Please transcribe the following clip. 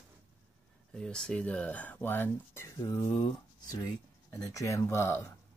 You see the 1, 2, 3, and the drain valve.